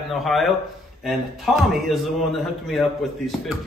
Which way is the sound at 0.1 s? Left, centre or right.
Centre.